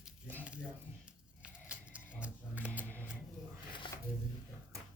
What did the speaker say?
Cengiz yapmış. Padişahın yanındaki adamı rezillik yapmış.